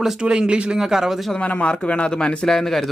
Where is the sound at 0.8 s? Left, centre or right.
Centre.